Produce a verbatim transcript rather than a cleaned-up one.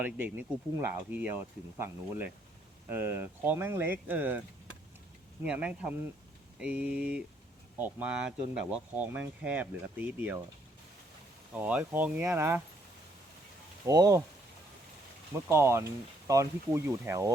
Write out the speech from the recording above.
เด็กๆนี่กูพุ่งเหลาทีเดียวถึงฝั่งนู้นเลย เออคลองแม่งเล็ก เออ เนี่ยแม่งทำไอ ออกมาจนแบบว่าคลองแม่งแคบเหลือตีเดียว อ๋อไอคลองเนี้ยนะ โอ้ เมื่อก่อนตอนที่กูอยู่แถว